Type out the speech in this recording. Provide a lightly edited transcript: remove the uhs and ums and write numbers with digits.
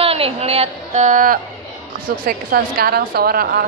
Gimana nih ngelihat kesuksesan sekarang seorang